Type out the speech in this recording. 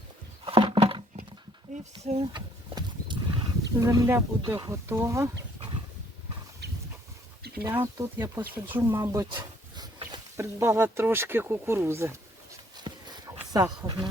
І все. Земля буде готова. Тут я посаджу, мабуть, придбала трошки кукурузи сахарної.